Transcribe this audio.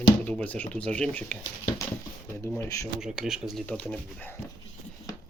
Мені подобається, що тут зажимчики. Я думаю, що вже кришка злітати не буде.